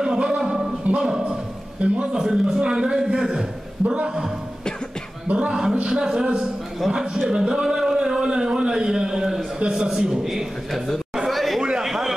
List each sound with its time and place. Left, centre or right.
0.0 s music: right
0.8 s speech: right
1.8 s a man's voice: right
2.1 s a man's voice: right
5.4 s a man's voice: right
7.6 s a sound: centre
9.7 s a man's voice: right
11.2 s chatter: centre
11.8 s a sound: centre